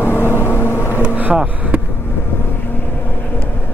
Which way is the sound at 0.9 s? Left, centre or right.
Right.